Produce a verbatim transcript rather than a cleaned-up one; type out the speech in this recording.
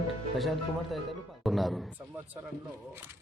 ప్రశాంత్ కుమార్ తదితరులు పాల్గొన్నారు. సంవత్సరంలో.